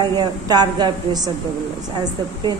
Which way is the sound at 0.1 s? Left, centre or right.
Centre.